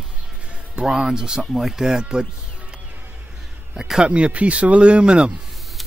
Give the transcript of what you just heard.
bronze or something like that, but I cut me a piece of aluminum.